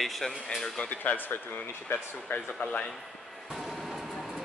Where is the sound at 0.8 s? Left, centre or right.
Left.